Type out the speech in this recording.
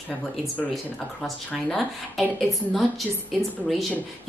Travel inspiration across China. And it's not just inspiration.